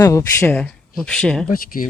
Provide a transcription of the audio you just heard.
Вообще, вообще. Батьки.